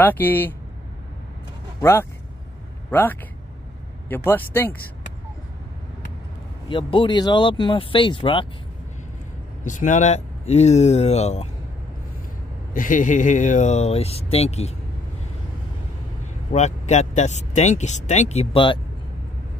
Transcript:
Rocky. Rock. Rock. Your butt stinks. Your booty is all up in my face, Rock. You smell that? Ew. Ew, it's stinky. Rock got that stinky, stinky butt.